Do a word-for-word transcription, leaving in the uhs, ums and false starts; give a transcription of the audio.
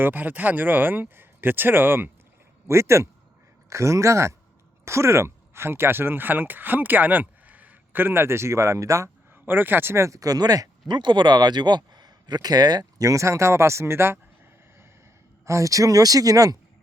파릇한 이런 벼처럼 뭐 있든 건강한 푸르름 함께 하시는 하는 함께하는 그런 날 되시기 바랍니다. 이렇게 아침에 그 노래 물고 보러 와가지고 이렇게 영상 담아봤습니다. 아, 지금 요 시기는.